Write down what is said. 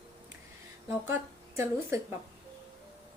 เราก็จะรู้สึกแบบ